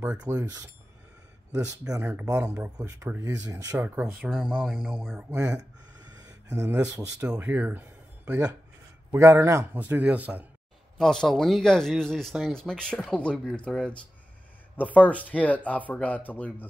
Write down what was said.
Break loose. This down here at the bottom broke loose pretty easy and shot across the room. I don't even know where it went. And then this was still here. But yeah, we got her now. Let's do the other side. Also, when you guys use these things, make sure to lube your threads. The first hit, I forgot to lube the